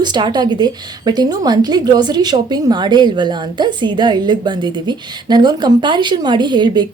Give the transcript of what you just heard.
Start ಆಗಿದೆ, but ಇನ್ನೂ monthly grocery shopping ಮಾಡೇ ಇಲ್ವಲ್ಲ ಅಂತ ಸೀದಾ ಇಲ್ಲಿಗೆ ಬಂದಿದ್ದೀವಿ. ನನಗೊಂದು ಕಂಪ್ಯಾರಿಸನ್ ಮಾಡಿ ಹೇಳಬೇಕು.